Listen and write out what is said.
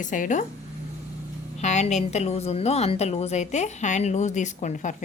Side hand ఎంత loose ఉందో అంత లూజ్ అయితే హ్యాండ్ లూజ్ తీసుకోండి. పర్ఫెక్ట్.